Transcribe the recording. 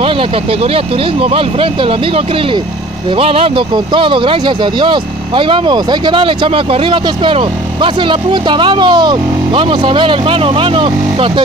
Va en la categoría turismo, va al frente el amigo Krilly. Le va dando con todo, gracias a Dios. Ahí vamos, hay que darle, chamaco, arriba te espero. Vas en la punta, vamos. Vamos a ver el mano a mano.